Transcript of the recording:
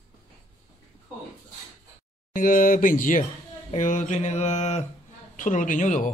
那个炖鸡，还有炖那个土豆炖牛肉。